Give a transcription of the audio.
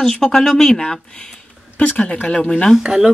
Να σας πω καλό μήνα. Πες καλέ καλό μήνα. Καλό.